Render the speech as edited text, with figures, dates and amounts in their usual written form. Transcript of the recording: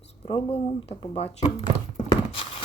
Спробуємо та побачимо.